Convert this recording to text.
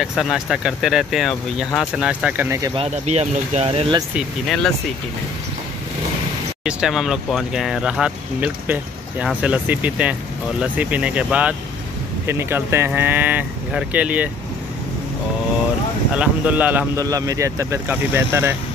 अक्सर नाश्ता करते रहते हैं। अब यहाँ से नाश्ता करने के बाद अभी हम लोग जा रहे हैं लस्सी पीने। लस्सी पीने इस टाइम हम लोग पहुँच गए हैं राहत मिल्क पे। यहाँ से लस्सी पीते हैं और लस्सी पीने के बाद फिर निकलते हैं घर के लिए। और अल्हम्दुलिल्लाह मेरी आज तबीयत काफ़ी बेहतर है।